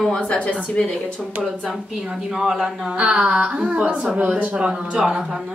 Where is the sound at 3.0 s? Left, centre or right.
Right.